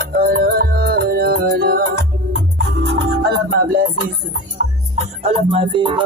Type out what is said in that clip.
Oh, no, no, no, no. All of my blessings, all of my favor.